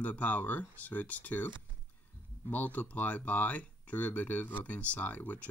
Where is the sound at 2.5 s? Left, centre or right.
Left.